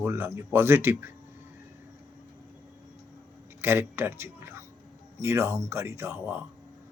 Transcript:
বললাম যে positive character যেগুলো, নিরহংকারিতা হওয়া।